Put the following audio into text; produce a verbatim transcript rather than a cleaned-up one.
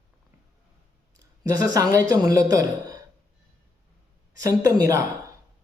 जसं सांगायचं म्हणलं तर संत मीरा.